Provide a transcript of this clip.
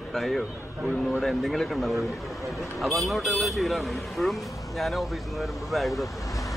മിഠായിയോ ഉഴുന്നുവട എന്തെങ്കിലുമൊക്കെ ഉണ്ടാവും അതിൽ. അപ്പോൾ അന്ന് തൊട്ടുള്ള ശീലമാണ്. ഇപ്പോഴും ഞാൻ ഓഫീസിൽ നിന്ന് വരുമ്പോൾ ബാഗ് തപ്പും.